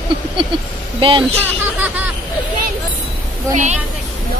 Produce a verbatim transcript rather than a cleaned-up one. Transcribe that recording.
Bench. Go na.